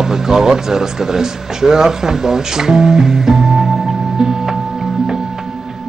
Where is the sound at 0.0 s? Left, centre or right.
Centre.